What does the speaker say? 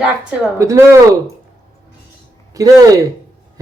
ডাকছে বাবা। পুতলু, কিরে?